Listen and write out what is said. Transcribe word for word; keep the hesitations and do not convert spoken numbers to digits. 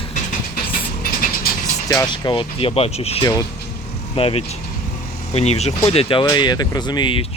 Стяжка, от я бачу, ще от навіть по ній вже ходять, але я так розумію, її.